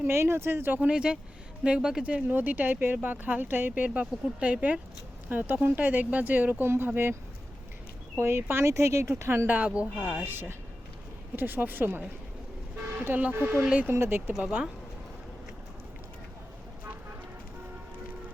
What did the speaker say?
Main হচ্ছে যখন এই যে দেখবা কি যে নদী টাইপের বা খাল টাইপের বা পুকুর টাইপের, তখনটাই দেখবা যে ওরকমভাবে ওই পানি থেকে একটু ঠান্ডা আবহাওয়া আসে। এটা সব সময়, এটা লক্ষ্য করলেই তোমরা দেখতে পাবা।